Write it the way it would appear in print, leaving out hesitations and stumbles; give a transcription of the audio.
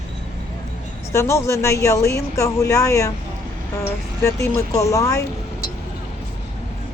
Встановлена ялинка, гуляє Святий Миколай.